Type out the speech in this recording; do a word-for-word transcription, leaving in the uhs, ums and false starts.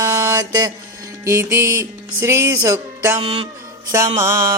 ఇతి శ్రీసూక్తం సమా.